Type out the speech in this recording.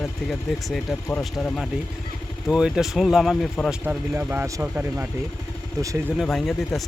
থেকে দেখছে এটা ফরেস্টারের মাটি। তো এটা শুনলাম আমি ফরেস্টার বিলা বা সরকারি মাটি, তো সেই জন্য ভাঙিয়ে দিতেছে।